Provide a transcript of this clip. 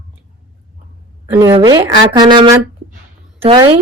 અને હવે આ ખાનામાં થઈ.